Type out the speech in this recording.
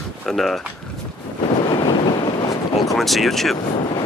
And all coming to YouTube.